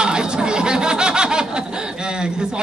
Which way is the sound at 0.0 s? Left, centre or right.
Centre.